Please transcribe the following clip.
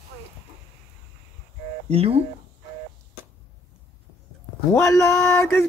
Il est où? Voilà, qu'est-ce